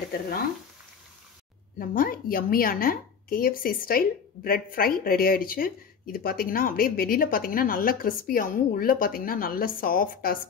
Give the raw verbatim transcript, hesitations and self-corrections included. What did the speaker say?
எடுத்துடலாம். நம்ம யம்மியான K F C style bread fry ready ஆயிடுச்சு. இது பார்த்திங்கன்னா அப்படியே வெளியில் பார்த்தீங்கன்னா நல்லா கிறிஸ்பியாகவும் உள்ளே பார்த்தீங்கன்னா நல்லா சாஃப்டாக.